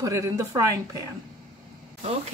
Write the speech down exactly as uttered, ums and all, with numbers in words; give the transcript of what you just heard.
Put it in the frying pan. Okay.